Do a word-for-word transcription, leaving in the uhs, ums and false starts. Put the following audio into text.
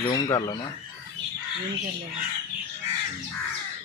Zoom कर लो ना। Zoom कर लेना।